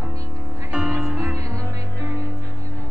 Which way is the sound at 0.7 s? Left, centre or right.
Right.